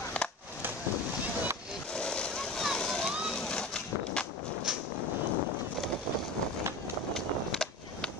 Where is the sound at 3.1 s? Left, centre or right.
Centre.